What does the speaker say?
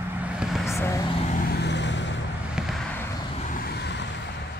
So.